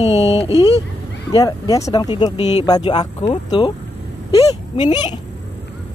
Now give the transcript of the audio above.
Ih, dia sedang tidur di baju aku tuh. Ih, Mini.